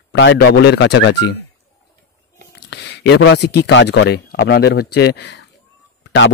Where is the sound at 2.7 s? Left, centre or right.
Left.